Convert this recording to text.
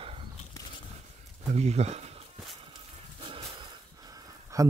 여기가 한.